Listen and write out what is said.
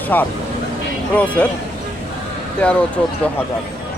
ষাঁড় ক্রসের 13-14 হাজার।